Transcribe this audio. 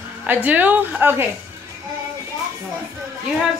I do? Okay. You have